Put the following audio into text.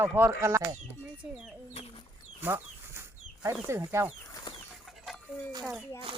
พอกะละ มันซื้อเอาเอง บ่ ใผไปซื้อให้เจ้า เสียไป